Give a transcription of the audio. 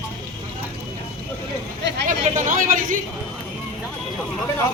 নাও এবার ইজি।